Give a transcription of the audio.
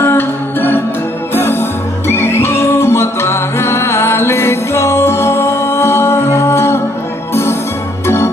Phu mo tua ra le glo.